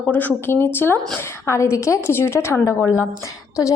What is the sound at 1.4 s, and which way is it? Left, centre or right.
A woman's voice, left.